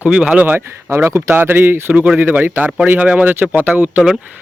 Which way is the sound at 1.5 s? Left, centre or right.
Right.